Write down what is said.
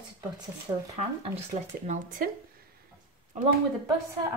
Butter to the pan and just let it melt in. Along with the butter,